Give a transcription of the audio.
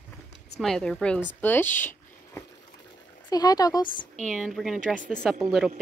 It's my other rose bush. Say hi, doggles. And we're gonna dress this up a little